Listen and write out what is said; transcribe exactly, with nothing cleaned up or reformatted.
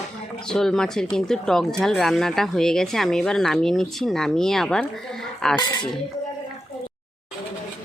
শোল মাছের কিন্তু টক ঝাল রান্নাটা হয়ে গেছে। আমি এবার নামিয়ে নিচ্ছি, নামিয়ে আবার আসছি।